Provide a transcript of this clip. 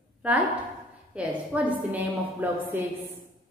Right? Yes. What is the name of block 6?